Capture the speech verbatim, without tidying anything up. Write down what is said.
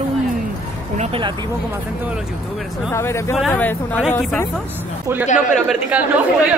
Un, un apelativo como hacen todos los youtubers, ¿no? Pues a ver, empiezo otra vez, una, Hola, dos, equipazos. Julio, no, pero vertical no, Julio.